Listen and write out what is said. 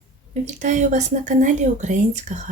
Вітаю вас на каналі Українська.